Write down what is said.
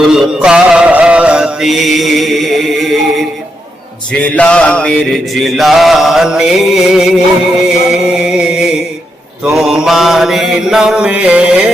কাদির জিলানির জিলানি, তোমারি নামে।